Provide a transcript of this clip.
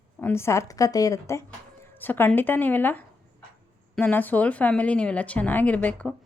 ಒಂದು ಸಾರ್ಥಕತೆ ಇರುತ್ತೆ. ಸೊ ಖಂಡಿತ ನೀವೆಲ್ಲ ನನ್ನ ಸೋಲ್ ಫ್ಯಾಮಿಲಿ, ನೀವೆಲ್ಲ ಚೆನ್ನಾಗಿರಬೇಕು.